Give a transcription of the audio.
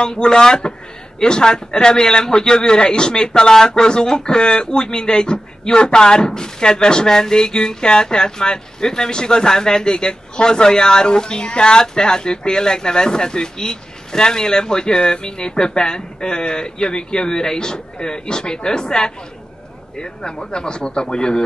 Hangulat, és hát remélem, hogy jövőre ismét találkozunk, úgy, mint egy jó pár kedves vendégünkkel, tehát már ők nem is igazán vendégek, hazajárók inkább, tehát ők tényleg nevezhetők így. Remélem, hogy minél többen jövünk jövőre is ismét össze. Én nem azt mondtam, hogy jövőre.